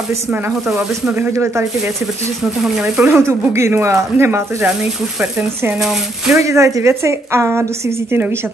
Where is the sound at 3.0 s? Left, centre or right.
Right.